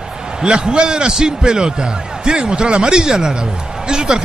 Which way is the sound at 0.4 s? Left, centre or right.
Centre.